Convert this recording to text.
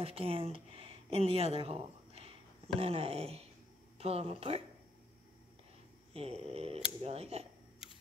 Left hand in the other hole. And then I pull them apart and go like that.